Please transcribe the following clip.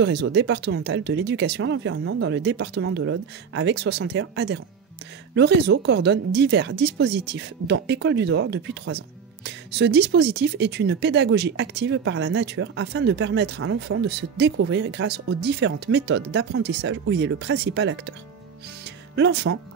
Réseau départemental de l'éducation à l'environnement dans le département de l'Aude avec 61 adhérents. Le réseau coordonne divers dispositifs, dont École du dehors depuis 3 ans. Ce dispositif est une pédagogie active par la nature afin de permettre à l'enfant de se découvrir grâce aux différentes méthodes d'apprentissage où il est le principal acteur. L'enfant